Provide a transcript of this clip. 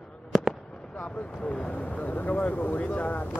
ખબર કે ઓરિજિનલ આટલા.